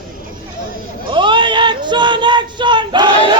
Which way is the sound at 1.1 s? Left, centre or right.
Right.